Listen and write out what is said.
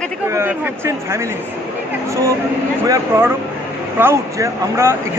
15 families. So we are proud যে আমরা এখানে।